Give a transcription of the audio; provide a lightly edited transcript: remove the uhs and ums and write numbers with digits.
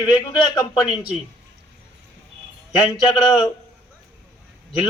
वेगवेगळ्या कंपनींची यांच्याकडं जिल्हा.